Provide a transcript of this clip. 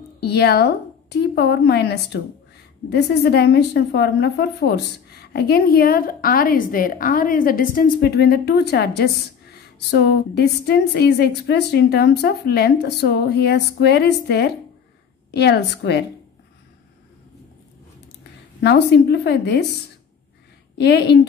L T power minus 2. This is the dimensional formula for force. Again here R is there. R is the distance between the two charges. So distance is expressed in terms of length. So here square is there, L square. Now simplify this. A into